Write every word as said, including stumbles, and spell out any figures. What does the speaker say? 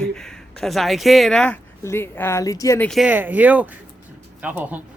สายเคนะลิอ่า Legion ในเคฮิล ครับผม